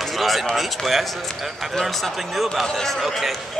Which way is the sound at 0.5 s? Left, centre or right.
Centre.